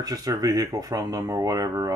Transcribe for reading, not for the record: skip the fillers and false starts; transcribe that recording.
Purchase their vehicle from them or whatever.